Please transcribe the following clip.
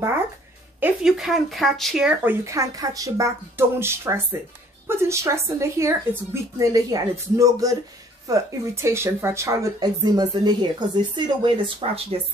Back. If you can't catch hair or you can't catch your back, don't stress it. Putting stress in the hair, it's weakening the hair and it's no good for irritation for a child with eczemas in the hair because they see the way they scratch their